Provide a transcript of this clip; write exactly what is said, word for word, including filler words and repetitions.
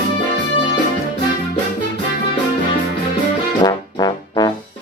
(no speech)